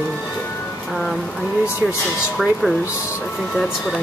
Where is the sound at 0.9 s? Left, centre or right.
Centre.